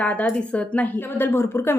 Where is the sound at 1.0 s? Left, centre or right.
Left.